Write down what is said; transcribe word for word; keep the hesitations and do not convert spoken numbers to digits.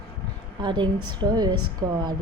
ఆ రింగ్స్లో వేసుకోవాలి.